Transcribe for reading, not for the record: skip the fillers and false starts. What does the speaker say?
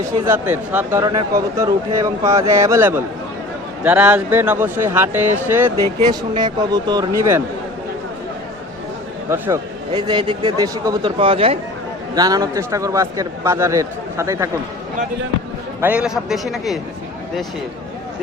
দেশি জাতের সব ধরনের কবুতর উঠে এবং পাওয়া যায় অ্যাভেলেবল। যারা আসবেন অবশ্যই হাটে এসে দেখে শুনে কবুতর নিবেন। দর্শক, এই যে এই দিক দিয়ে দেশি কবুতর পাওয়া যায়, জানানোর চেষ্টা করবো আজকের বাজার রেট, সাথেই থাকুন। ভাই, এগুলো সব দেশি নাকি? দেশি।